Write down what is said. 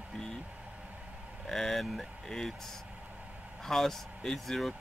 And it has 802.